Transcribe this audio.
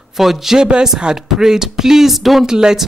For Jabez had prayed, "Please don't let